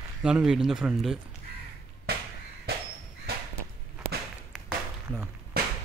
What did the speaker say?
ഇതാണ് വീടിന്റെ ഫ്രണ്ട്.